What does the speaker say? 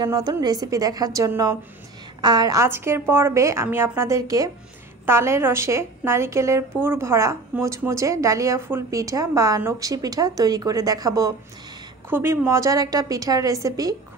নতুন রেসিপি দেখার জন্য। আর আজকের পর্বে আমি আপনাদেরকে তালের রসে নারিকেলের পুর ভরা মুচমুচে ডালিয়া ফুল পিঠা বা নকশি পিঠা তৈরি করে দেখাবো। খুবই মজার একটা পিঠার রেসিপি।